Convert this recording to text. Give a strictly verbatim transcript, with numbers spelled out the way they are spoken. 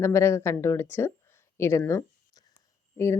നമ്പരൊക്കെ കണ്ടുപിടിച്ച് ഇരുന്നു. ഇരുന്ന്.